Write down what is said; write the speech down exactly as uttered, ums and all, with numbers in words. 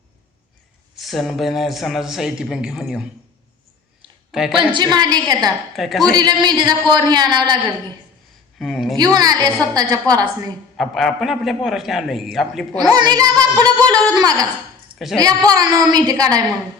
सण बन सणाचं साहित्य पण घेऊन येऊ. काय काय पंचमी आली की आता. काय काय? पुरीला मेहंदीचा कोण हे आणावं लागेल की. हम्म, घेऊन आले स्वतःच्या पोरासने. आप- आपण आपल्या पोरासने आणलोय की आपली पोर. मोनीला बापूला बोलवलं मागास. कशा? या पोरानं मेहंदी काढाय म्हणून.